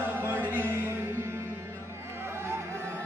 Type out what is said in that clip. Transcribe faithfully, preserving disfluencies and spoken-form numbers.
बड़ी।